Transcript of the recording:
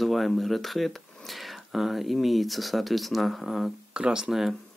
Называемый Red Hat. Имеется, соответственно, красная.